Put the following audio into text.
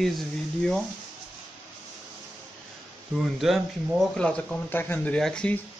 Deze video. Doe een duimpje omhoog, laat een comment achter in de reacties.